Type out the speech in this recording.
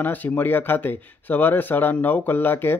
સીમળિયા ખાતે સવારે 9:30 કલાકે.